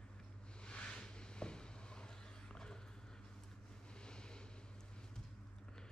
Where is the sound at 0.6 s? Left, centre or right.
Left.